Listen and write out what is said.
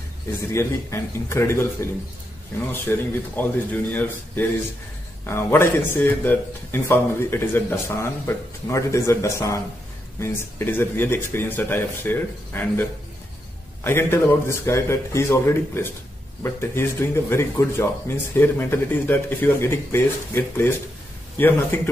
Is really an incredible feeling. You know, sharing with all these juniors here is what I can say that informally it is a Dasan, but not it is a Dasan. Means it is a real experience that I have shared, and I can tell about this guy that he is already placed, but he is doing a very good job. Means here mentality is that if you are getting placed, get placed, you have nothing to